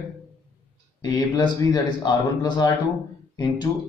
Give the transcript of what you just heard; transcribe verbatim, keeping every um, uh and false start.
A plus B, that is R one plus R two into.